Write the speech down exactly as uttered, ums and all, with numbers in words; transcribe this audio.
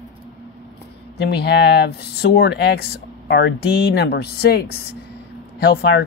Then we have Sword X R D number six, Hellfire.